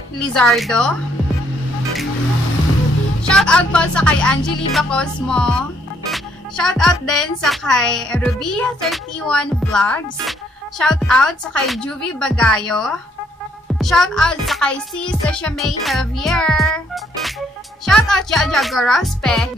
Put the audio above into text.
Lizardo. Shout out po sa kay Angeli Bacosmo. Shout out din sa kay Rubia 31 Vlogs. Shout out sa kay Juvie Bagayo. Shout out sa kay Sis Shamay Javier. Shout out Jaja Gorospe.